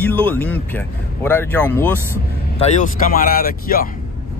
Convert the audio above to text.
Vila Olímpia. Horário de almoço. Tá aí os camaradas aqui, ó.